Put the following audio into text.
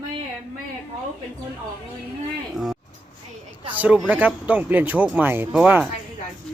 แม่เขาเป็นคนออกเงินให้ สรุปนะครับต้องเปลี่ยนโช้คใหม่ เพราะว่า